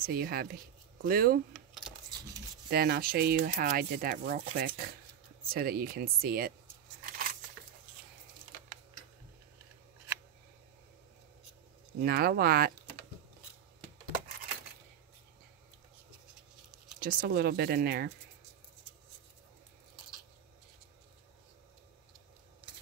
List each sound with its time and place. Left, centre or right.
0.0 s speech: right
2.7 s speech: right
12.0 s speech: right
17.0 s speech: right